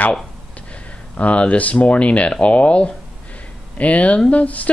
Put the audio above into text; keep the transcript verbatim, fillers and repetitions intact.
Out uh, this morning at all, and uh, still.